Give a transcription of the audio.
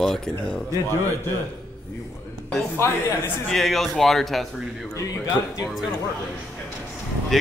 Fucking hell. Yeah, do it, do it. This is Diego's water test we're gonna do real quick. You got it, dude. It's gonna work.